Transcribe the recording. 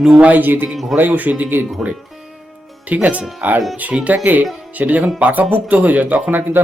নুয়াই যেদিকে ঘোরাই ও সেদিকে ঘোরে, ঠিক আছে। আর সেটা যখন পাকাপোক্ত হয়ে যায় তখন আর কিন্তু।